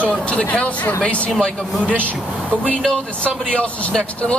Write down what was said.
So to the council, it may seem like a moot issue, but we know that somebody else is next in line.